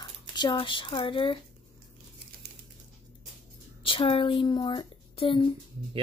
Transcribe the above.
Josh Harder. Charlie Morton.